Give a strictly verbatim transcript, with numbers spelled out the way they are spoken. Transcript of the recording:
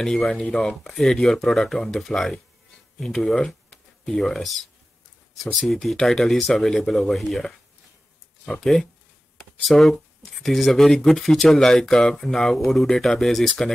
Even you know add your product on the fly into your P O S. So see, the title is available over here. Okay, so this is a very good feature. Like, uh, now Odoo database is connected.